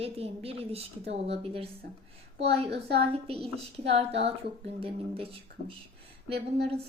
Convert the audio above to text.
Dediğin bir ilişkide olabilirsin. Bu ay özellikle ilişkiler daha çok gündeminde çıkmış ve bunların